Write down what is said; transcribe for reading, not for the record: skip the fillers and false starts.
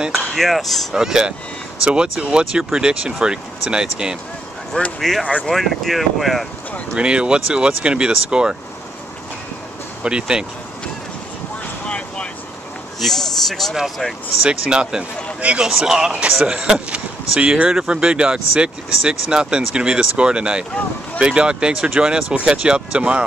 Yes. Okay. So what's your prediction for tonight's game? We are going to get a win. What's going to be the score? What do you think? 6-0. 6-0. Eagles. So you heard it from Big Dog. 6-0 is going to be the score tonight. Big Dog, thanks for joining us. We'll catch you up tomorrow.